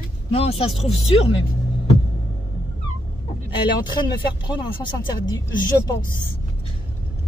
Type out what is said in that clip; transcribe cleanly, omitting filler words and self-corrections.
Non, ça se trouve sûr même. Elle est en train de me faire prendre un sens interdit, je pense.